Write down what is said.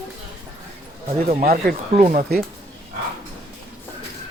હજી તો માર્કેટ ખુલ્લું નથી.